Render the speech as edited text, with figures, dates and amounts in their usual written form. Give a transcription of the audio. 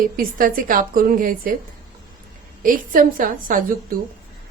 पिस्ताचे काप करून घ्यायचे. 1 चमचा साजूक तूप.